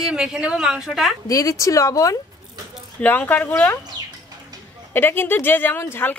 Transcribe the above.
দিয়ে মেখে নেব মাংসটা। দিয়ে দিচ্ছি লবণ, লঙ্কার গুঁড়ো। এটা কিন্তু যে যেমন ঝাল।